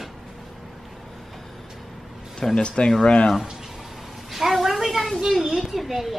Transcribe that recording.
Turn this thing around. Hey, when are we going to do YouTube video?